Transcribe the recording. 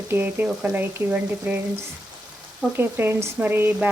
అయితే ఒక లైక్ ఇవ్వండి friends. Okay friends, మరి.